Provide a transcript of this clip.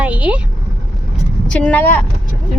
చిన్నగా.